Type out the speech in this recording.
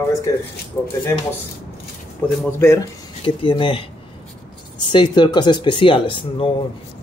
Una vez que lo tenemos, podemos ver que tiene 6 tuercas especiales. No.